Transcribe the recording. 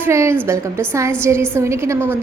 Friends, welcome to Sai's Diary. So இன்றைக்கி நம்ம வந்து